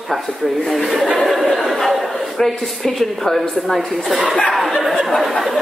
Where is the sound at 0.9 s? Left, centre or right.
Centre.